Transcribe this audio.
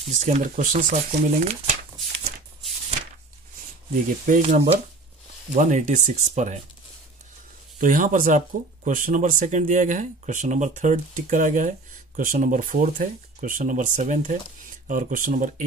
जिसके अंदर क्वेश्चंस आपको मिलेंगे। देखिए, पेज नंबर 186 पर है। तो यहाँ पर से आपको question number second दिया गया है, question number third टिक करा गया है, question number fourth है, question number seventh है और क्वेश्चन नंबर